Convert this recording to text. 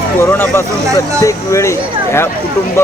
कोरोनापासून प्रत्येक वेळी ह्या कुटुंब.